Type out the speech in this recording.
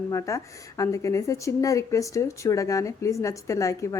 అనమాట. అందుకనేసి చిన్న రిక్వెస్ట్, చూడగానే ప్లీజ్ నచ్చితే లైక్ ఇవ్వండి.